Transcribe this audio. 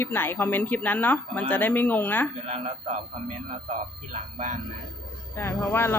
ลิปไหนคอมเมนต์คลิปนั้นเนาะมันจะได้ไม่งงนะ เวลาเราตอบคอมเมนต์เราตอบที่หลังบ้านนะ ใช่เพราะว่าเรา